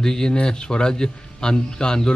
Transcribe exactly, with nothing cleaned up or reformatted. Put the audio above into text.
जी ने स्वराज्य का आंदोलन।